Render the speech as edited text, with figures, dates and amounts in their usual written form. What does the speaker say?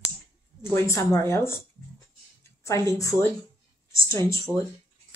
Going somewhere else, finding food, strange food.